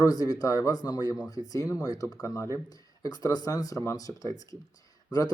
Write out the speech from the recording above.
Друзі, вітаю вас на моєму офіційному YouTube каналі Екстрасенс Роман Шептицький. Вже